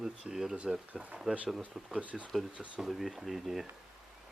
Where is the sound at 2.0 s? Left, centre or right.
Right.